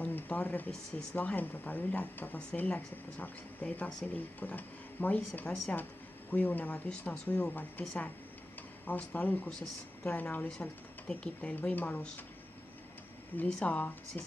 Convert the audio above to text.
On tarvis siis lahendada, ületada selleks, et te saaksite edasi liikuda. Maised asjad kujunevad üsna sujuvalt ise. Aasta alguses tõenäoliselt tekib teil võimalus lisa.